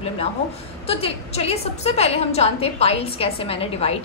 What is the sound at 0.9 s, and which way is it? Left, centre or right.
A woman's voice, centre.